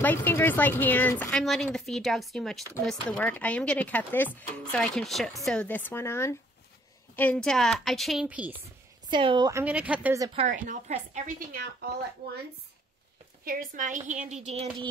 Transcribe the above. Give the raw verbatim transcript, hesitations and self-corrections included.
Light fingers, light hands. I'm letting the feed dogs do much most of the work. I am gonna cut this so I can sew this one on. And uh, I chain piece. So I'm gonna cut those apart and I'll press everything out all at once. Here's my handy dandy.